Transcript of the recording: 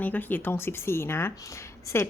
นี่ก็ขีดตรง 14 นะ เสร็จ